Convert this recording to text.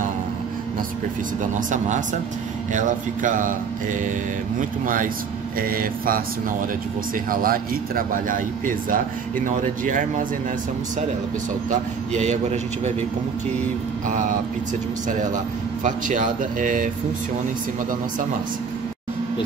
Na superfície da nossa massa. Ela fica muito mais fácil na hora de você ralar e trabalhar e pesar, e na hora de armazenar essa mussarela, pessoal, tá? E aí agora a gente vai ver como que a pizza de mussarela fatiada funciona em cima da nossa massa.